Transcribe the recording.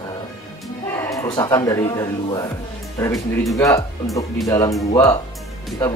kerusakan dari luar. Traffic sendiri juga untuk di dalam gua kita.